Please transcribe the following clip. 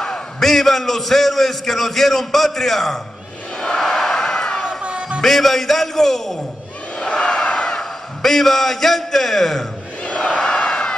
¡Vivan los héroes que nos dieron patria! ¡Viva Hidalgo! ¡Viva Allende!